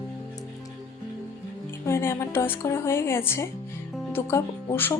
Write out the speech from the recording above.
এবারে আমার টস করা হয়ে গেছে। 2 কাপ উষুম।